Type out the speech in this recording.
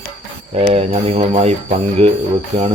ഞാൻ നിങ്ങളുമായി പങ്ക് വെക്കുകയാണ്.